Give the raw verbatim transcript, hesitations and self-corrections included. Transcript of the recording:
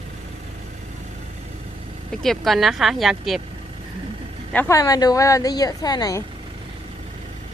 ไปเก็บก่อนนะคะ อยากเก็บ แล้วค่อยมาดูว่าเราได้เยอะแค่ไหน